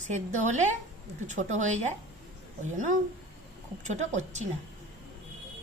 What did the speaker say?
সেদ্ধ হলে একটু ছোট হয়ে যায়, ওই জন্য খুব ছোট করছি না।